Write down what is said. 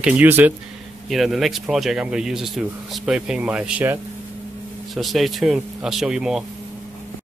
I can use it. You know, the next project I'm going to use this to spray paint my shed. So stay tuned, I'll show you more.